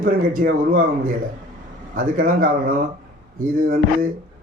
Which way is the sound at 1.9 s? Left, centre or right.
Right.